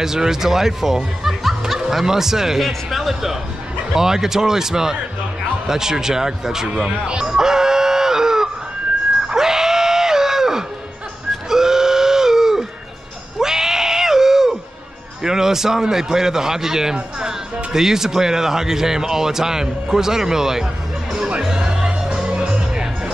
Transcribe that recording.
Is delightful, I must say. You can't smell it though. Oh, I could totally smell it. That's your Jack, that's your rum. You don't know the song? They played at the hockey game. They used to play it at the hockey game all the time. Coors Light or Miller Lite? Miller Lite.